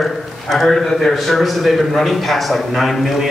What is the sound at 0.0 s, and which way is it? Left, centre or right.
A man's voice, centre.